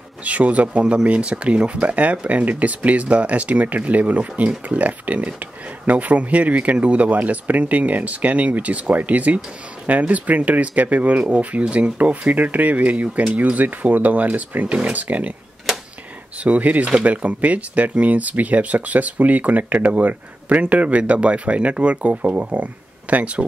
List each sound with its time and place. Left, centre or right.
0.2 s speech: right
11.6 s speech: centre
12.0 s speech: right
16.4 s speech: right